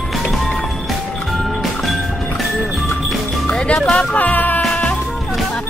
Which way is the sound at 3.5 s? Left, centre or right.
Centre.